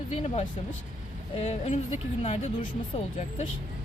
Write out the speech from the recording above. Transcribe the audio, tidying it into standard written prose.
Yeni başlamış. Önümüzdeki günlerde duruşması olacaktır.